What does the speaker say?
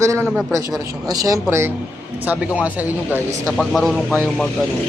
Ganun lang naman ang presyo. Syempre, sabi ko nga sa inyo guys, kapag marunong kayo mag ano,